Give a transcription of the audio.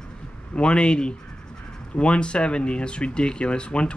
180, 170, that's ridiculous.